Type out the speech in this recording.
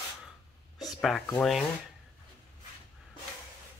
Spackling.